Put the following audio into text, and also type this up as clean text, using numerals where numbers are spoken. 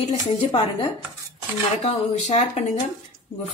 வீட்டில் செஞ்சு பாருங்கள். மறக்காம ஷேர் பண்ணுங்கள். உங்கள்.